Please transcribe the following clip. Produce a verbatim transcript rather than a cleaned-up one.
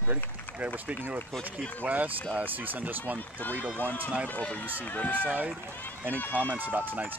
Ready? Okay, we're speaking here with Coach Keith West. Uh, C S U N just won three to one tonight over U C Riverside. Any comments about tonight's